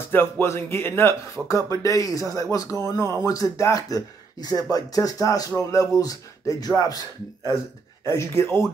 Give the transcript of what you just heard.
Stuff wasn't getting up for a couple of days. I was like, what's going on? I went to the doctor. He said, but testosterone levels, they drops as you get older.